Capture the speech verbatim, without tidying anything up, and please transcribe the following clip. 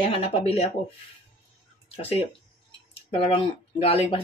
Kaya nga napabili ako. Kasi talagang galing pa.